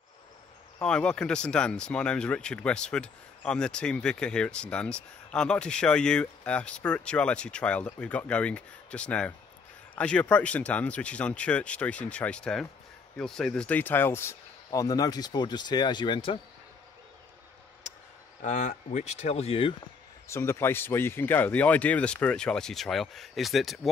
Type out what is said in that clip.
Hi, welcome to St Anne's. My name is Richard Westwood. I'm the team vicar here at St Anne's. I'd like to show you a spirituality trail that we've got going just now. As you approach St Anne's, which is on Church Street in Chasetown, you'll see there's details on the notice board just here as you enter, which tells you some of the places where you can go. The idea of the spirituality trail is that